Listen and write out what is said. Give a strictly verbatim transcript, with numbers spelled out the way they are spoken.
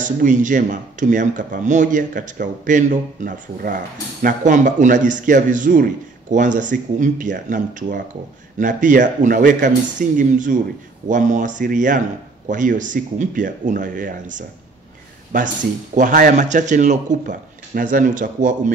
Asubuhi njema, tumeamka pamoja katika upendo na furaha, na kwamba unajisikia vizuri kuanza siku mpya na mtu wako, na pia unaweka misingi mzuri wa mawasiliano kwa hiyo siku mpya unayoanza. Basi kwa haya machache nilokupa, nadhani utakuwa ume